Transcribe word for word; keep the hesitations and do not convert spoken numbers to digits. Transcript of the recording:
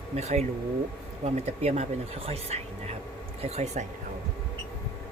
ไม่ค่อยรู้ว่ามันจะเปรี้ยวมากไปหน่อยค่อยๆใส่นะครับ ค่อยๆใส่เอา